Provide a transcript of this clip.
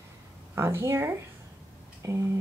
On here. And